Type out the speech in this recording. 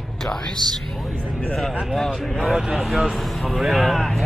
Guys. Yeah, wow, technology is just unreal.